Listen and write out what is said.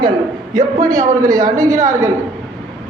எப்படி அவர்களை அணுகினார்கள்?